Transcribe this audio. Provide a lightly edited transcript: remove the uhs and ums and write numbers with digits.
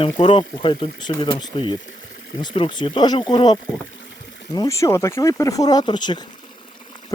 В коробку, хай тут собі там стоїть. Інструкцію теж в коробку. Ну все, такий перфораторчик.